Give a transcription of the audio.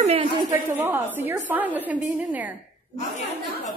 Man didn't break the law, so you're fine with him being in there. I am.